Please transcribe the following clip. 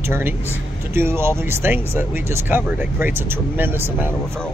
Attorneys to do all these things that we just covered. It creates a tremendous amount of referral.